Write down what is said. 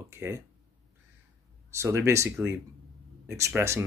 Okay. So they're basically expressing